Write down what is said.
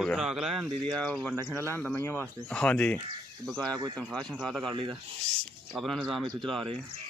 خوراک لے آندی دی آ، ونڈا شنڈا لے آندا مہیاں واسطے۔ ہاں جی۔ تے بقایا کوئی تنخواہ شنخواہ دا کر لئی دا۔ اپنا نظام ایتھوں چلا رہے آں۔